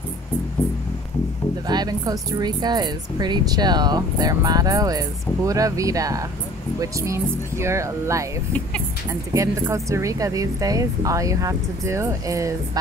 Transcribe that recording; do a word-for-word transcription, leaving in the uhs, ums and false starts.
The vibe in Costa Rica is pretty chill. Their motto is Pura Vida, which means pure life. And to get into Costa Rica these days, all you have to do is buy